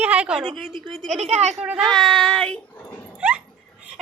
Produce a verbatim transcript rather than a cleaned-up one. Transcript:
High করো, এদিকে high করে দাও। হাই।